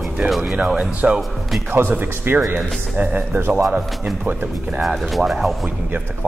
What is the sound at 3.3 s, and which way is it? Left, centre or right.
Speech, right.